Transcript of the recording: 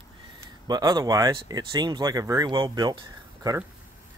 But otherwise, it seems like a very well built cutter.